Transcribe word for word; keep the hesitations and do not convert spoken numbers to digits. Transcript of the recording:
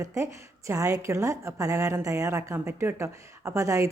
ചായക്കുള്ള പലഹാരം തയ്യാറാക്കാൻ പറ്റും കേട്ടോ. അപ്പോൾ അതാ.